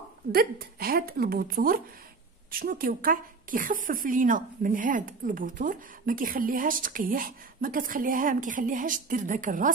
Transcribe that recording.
ضد هاد البثور. شنو كيوقع؟ كيخفف لينا من هاد البثور، ما كيخليهاش تقيح، ما كيخليهاش دير داك الراس.